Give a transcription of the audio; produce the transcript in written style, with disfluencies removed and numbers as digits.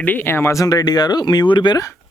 మసన్ రెడ్డి గారు, మీ ఊరి పేరు?